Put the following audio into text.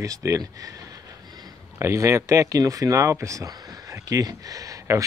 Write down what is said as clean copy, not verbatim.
Dele. Aí vem até aqui no final, pessoal. Aqui é o